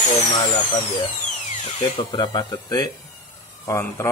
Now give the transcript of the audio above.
ya. Oke, beberapa detik, kontrol.